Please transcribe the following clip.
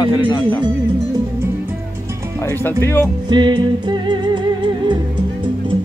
Serenata. Ahí está el tío.